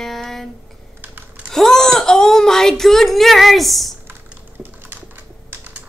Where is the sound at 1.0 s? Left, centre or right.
Right.